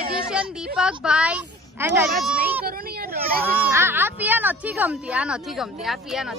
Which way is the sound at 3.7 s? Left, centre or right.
Centre.